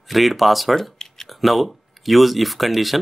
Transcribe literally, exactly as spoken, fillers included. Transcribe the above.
Read password. Now use if condition.